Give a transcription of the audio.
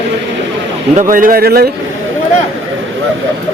എന്താ അതില് കാര്യമുള്ളത്?